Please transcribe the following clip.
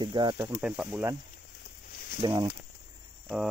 3 atau sampai 4 bulan dengan.